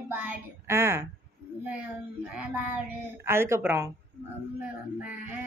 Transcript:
ஆ, அதுக்கப்புறம்?